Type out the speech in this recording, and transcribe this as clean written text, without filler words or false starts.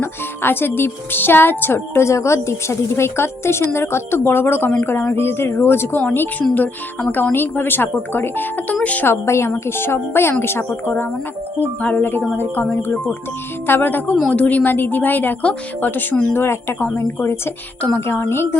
আচ্ছা দীপশা ছোট্ট জগৎ, দীপশা দিদিভাই কত সুন্দর, কত বড় বড় কমেন্ট করে আমার ভিডিওতে রোজ গো, অনেক সুন্দর, আমাকে অনেকভাবে সাপোর্ট করে। আর তোমরা সবাই আমাকে সাপোর্ট করো, আমার না খুব ভালো লাগে তোমাদের কমেন্টগুলো পড়তে। তারপর দেখো মধুরিমা দিদিভাই, দেখো কত সুন্দর একটা কমেন্ট করেছে, তোমাকে অনেক।